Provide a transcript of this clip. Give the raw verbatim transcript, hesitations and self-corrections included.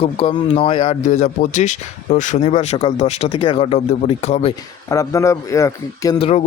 খুব কম নয় আট দুই হাজার পঁচিশ রোজ শনিবার সকাল দশটা থেকে এগারোটা অবধি পরীক্ষা হবে। আর আপনারা কেন্দ্র।